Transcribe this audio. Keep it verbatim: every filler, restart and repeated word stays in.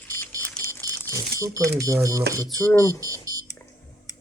Все супер, ідеально працюємо.